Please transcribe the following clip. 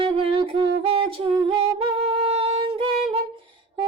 Raghava Jaya Mangalam.